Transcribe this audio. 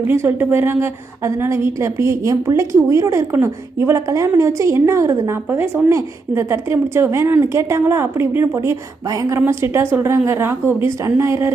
இப்படின்னு சொல்லிட்டு போயிடுறாங்க. அதனால வீட்டில் அப்படியே என் பிள்ளைக்கு உயிரோடு இருக்கணும், இவளை கல்யாணம் பண்ணி வச்சு என்ன ஆகுறது, நான் அப்போவே சொன்னேன் இந்த தரித்திரம் முடிச்ச வேணான்னு கேட்டாங்களா அப்படி இப்படின்னு போட்டு பயங்கரமாக ஸ்ட்ரிக்டாக சொல்கிறாங்க. ராகு அப்படியே ஸ்டன் ஆயிடுறாரு.